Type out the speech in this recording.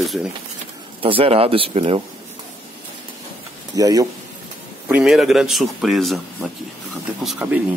Vocês verem. Tá zerado esse pneu. E aí eu... Primeira grande surpresa aqui. Tô até com os cabelinhos.